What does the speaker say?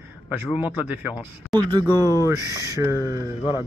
Bah, je vous montre la différence. De gauche, voilà.